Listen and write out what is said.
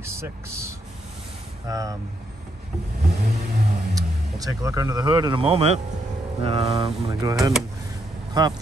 We'll take a look under the hood in a moment. I'm gonna go ahead and pop